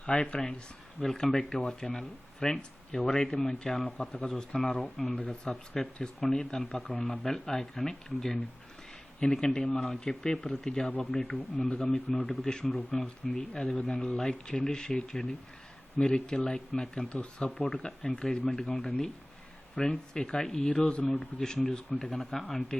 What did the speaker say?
Hi friends, welcome back to our channel. Friends, ఎవరైతే మన channel కొత్తగా చూస్తున్నారో ముందుగా సబ్స్క్రైబ్ చేసుకోండి. దాని పక్కన ఉన్న బెల్ ఐకాన్ని క్లిక్ చేయండి. ఎందుకంటే మనం చెప్పే ప్రతి జాబ్ అప్డేటు ముందుగా మీకు నోటిఫికేషన్ రూపంలో వస్తుంది. అదేవిధంగా లైక్ చేయండి, షేర్ చేయండి. మీరు ఇచ్చే లైక్ నాకు ఎంతో సపోర్ట్గా, ఎంకరేజ్మెంట్గా ఉంటుంది. ఫ్రెండ్స్, ఇక ఈరోజు నోటిఫికేషన్ చూసుకుంటే కనుక అంటే